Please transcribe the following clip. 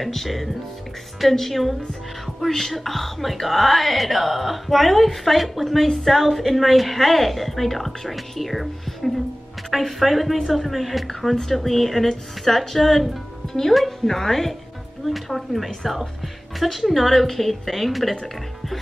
Extensions, or should, oh my god. Why do I fight with myself in my head? My dog's right here. I fight with myself in my head constantly, and it's such a, can you like not? I'm like talking to myself. It's such a not okay thing, but it's okay.